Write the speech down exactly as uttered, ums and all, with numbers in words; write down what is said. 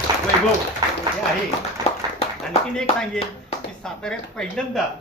वैभव हे आहे. आणखीन एक सांगेल की साताऱ्यात पहिल्यांदा.